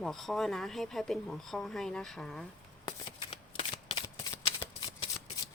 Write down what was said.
หัวข้อนะ ให้ไพ่เป็นหัวข้อให้นะคะ